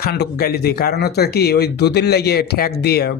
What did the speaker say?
খানটুক গালি দিই। কারণ হচ্ছে কি, ওই দুধের লেগে ঠেক দিয়ে।